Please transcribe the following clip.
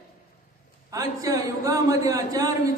आजच्या युगामध्ये आचार.